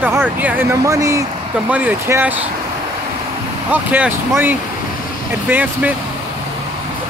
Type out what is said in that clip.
The heart, yeah, and the money, the cash, all cash, money, advancement.